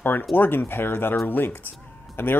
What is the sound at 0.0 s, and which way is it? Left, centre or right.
Speech, left.